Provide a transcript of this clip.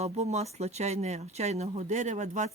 Або масло чайного дерева.